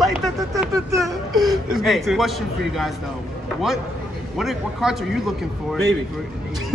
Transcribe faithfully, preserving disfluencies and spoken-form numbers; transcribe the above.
Hey, question for you guys though. What what are, what cards are you looking for? Baby. For